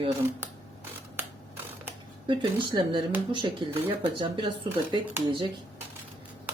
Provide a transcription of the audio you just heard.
Bütün işlemlerimi bu şekilde yapacağım. Biraz suda bekleyecek.